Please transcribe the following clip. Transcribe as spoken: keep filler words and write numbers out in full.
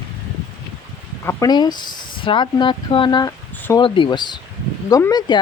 આપણે શ્રાદ્ધ નાખવાના સોળ દિવસ ગમે ત્યારે.